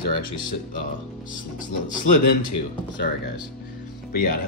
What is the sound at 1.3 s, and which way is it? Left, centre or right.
Speech, left.